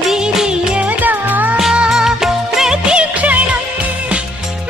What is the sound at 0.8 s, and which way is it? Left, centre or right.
Music, right.